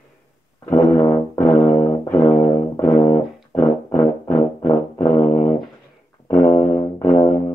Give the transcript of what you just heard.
(no speech)